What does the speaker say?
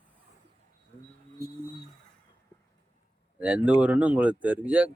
எந்த ஊருன்னு உங்களுக்கு தெரிஞ்ச.